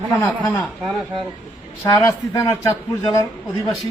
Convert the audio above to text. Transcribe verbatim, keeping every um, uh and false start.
থানা থানা শাহরাস্তি থানার চাঁদপুর জেলার অধিবাসী।